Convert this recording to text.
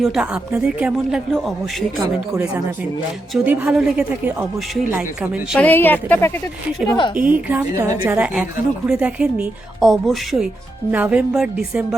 ভিডিওটা আপনাদের কেমন লাগলো অবশ্যই কমেন্ট করে জানাবেন। যদি ভালো লেগে থাকে অবশ্যই like, comment, share করে দেবেন। এবং এই গ্রামটা যারা এখনো ঘুরে দেখেননি অবশ্যই নভেম্বর ডিসেম্বর।